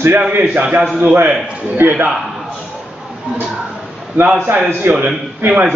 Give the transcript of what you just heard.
质量越小，加速度会越大。然后下一个是有人另外。